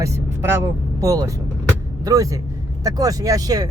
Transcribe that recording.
В праву полосу. Друзі, також я ще